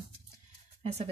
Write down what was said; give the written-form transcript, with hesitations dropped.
Hai să